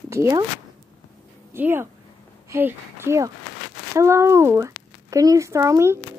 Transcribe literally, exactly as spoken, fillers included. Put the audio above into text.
Geo? Geo. Hey, Geo. Hello. Can you throw me?